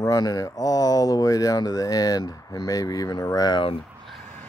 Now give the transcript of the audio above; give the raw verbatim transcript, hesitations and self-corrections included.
Running it all the way down to the end and maybe even around.